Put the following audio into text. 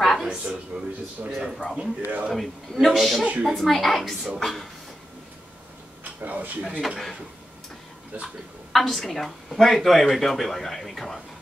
Travis? Those movies and stuff. Is that a problem? Yeah. I mean, No shit, that's my ex. Oh, she is. That's pretty cool. I'm just gonna go. Wait, wait, wait, don't be like that. I mean, come on.